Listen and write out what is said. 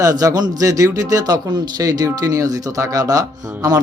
যখন যে ডিউটিতে তখন সেই ডিউটি নিয়োজিত থাকাটা আমার।